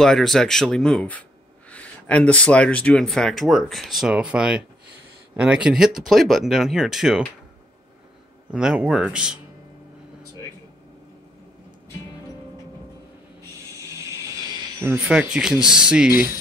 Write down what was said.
Sliders actually move. And the sliders do in fact work. So if I... And I can hit the play button down here too. And that works. In fact, you can see.